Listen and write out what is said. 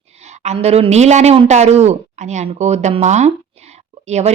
అందరూ నీలానే ఉంటారు అని అనుకోవద్దమ్మా. ఎవరి